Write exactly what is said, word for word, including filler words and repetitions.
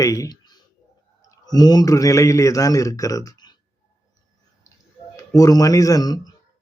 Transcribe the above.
மூன்று நிலையிலே தான் இருக்கிறது. ஒரு மனிதன்.